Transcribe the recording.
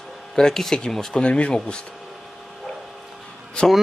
Pero aquí seguimos con el mismo gusto. Son.